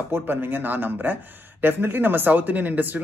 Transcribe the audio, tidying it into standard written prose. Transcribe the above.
Support பண்ணுவீங்க நான் நம்புறேன். டெஃபினெட்லி நம்ம சவுத் இந்தியன் இண்டஸ்ட்ரியில்.